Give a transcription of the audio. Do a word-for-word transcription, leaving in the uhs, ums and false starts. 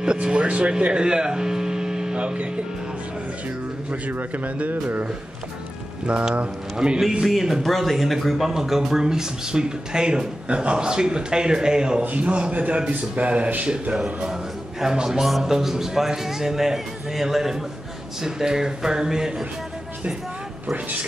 It's worse right there? Yeah. Okay. Would you would you recommend it or nah? I mean, me being the brother in the group, I'm gonna go brew me some sweet potato, sweet potato ale. You know, I bet that'd be some badass shit though. Have my mom throw some spices in that, man, let it sit there and ferment. Bro, just